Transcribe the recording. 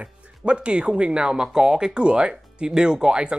Bất kỳ khung hình nào mà có cái cửa ấy thì đều có ánh sáng.